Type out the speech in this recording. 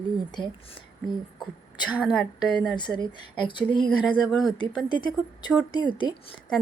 इथे मी खूप छान वाटतं आहे नर्सरीत. ॲक्च्युली ही घराजवळ होती, पण तिथे खूप छोटी होती.